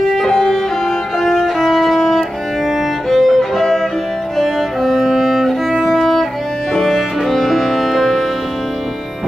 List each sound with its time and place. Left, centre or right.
0.3 s violin: centre
3.3 s violin: centre
4.4 s music: centre